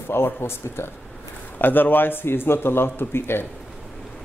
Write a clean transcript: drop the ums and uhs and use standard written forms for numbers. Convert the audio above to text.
Our hospital. Otherwise, he is not allowed to be in.